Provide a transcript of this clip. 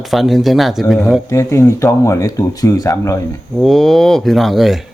ฝันเห็นเถียงนาสิเป็นหก แต่นี่ต้องหมดเลย ตู้ซื้อ 300 นี่ โอ้ พี่น้องเอ้ย